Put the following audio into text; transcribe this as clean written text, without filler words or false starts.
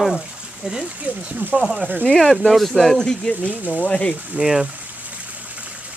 It is getting smaller. Yeah, I've noticed that. It's slowly getting eaten away. Yeah.